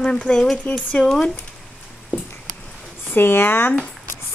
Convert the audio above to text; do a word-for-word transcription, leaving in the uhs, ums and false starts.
And play with you soon. Sam.